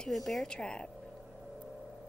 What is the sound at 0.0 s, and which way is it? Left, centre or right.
Speech, centre.